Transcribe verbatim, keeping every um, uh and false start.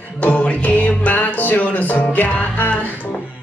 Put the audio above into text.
우리 입 맞추는 순간.